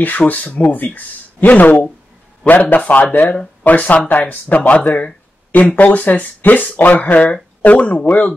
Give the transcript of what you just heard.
Issues movies. You know, where the father, or sometimes the mother, imposes his or her own world.